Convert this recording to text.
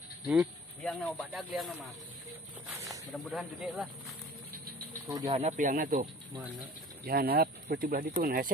Liangna badag liangna mah. Mudah-mudahan gede lah. Tuh dihandap liangna tuh. Mana? Dihandap berarti belah ditu nah.